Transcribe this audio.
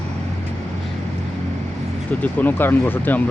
যদি কোনো কারণবশত আমরা।